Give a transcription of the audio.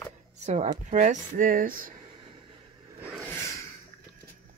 So I press this.